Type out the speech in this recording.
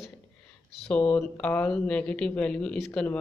So all negative value is converted.